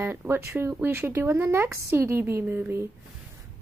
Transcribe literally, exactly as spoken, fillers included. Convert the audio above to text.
What should we should do in the next C D B movie.